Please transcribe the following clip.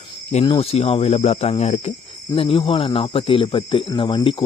என்ஓசியும் அவைலபிளாக தாங்க இருக்குது. இந்த நியூ ஹாலண்ட் 4710 இந்த வண்டி.